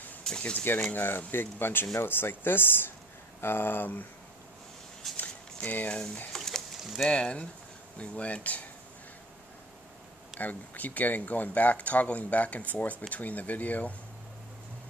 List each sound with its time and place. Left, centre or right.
0.4 s speech: left
0.9 s speech: left
5.1 s a sound: left
6.3 s a sound: centre
6.8 s speech: centre
7.1 s speech: left
10.4 s speech: left